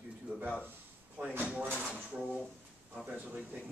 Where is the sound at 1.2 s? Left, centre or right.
Right.